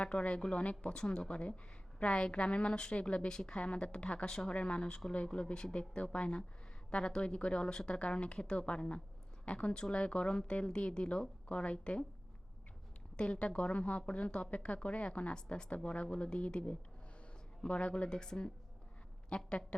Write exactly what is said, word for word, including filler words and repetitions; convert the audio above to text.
টড়া এগুলো অনেক পছন্দ করে। প্রায় গ্রামের মানুষরা এগুলো বেশি খায়। আমাদের তো ঢাকা শহরের মানুষগুলো এগুলো বেশি দেখতেও পায় না, তারা তৈরি করে অলসতার কারণে খেতেও পারে না। এখন চুলায় গরম তেল দিয়ে দিল কড়াইতে। তেলটা গরম হওয়া পর্যন্ত অপেক্ষা করে এখন আস্তে আস্তে বড়াগুলো দিয়ে দিবে। বড়াগুলো দেখছেন একটা একটা।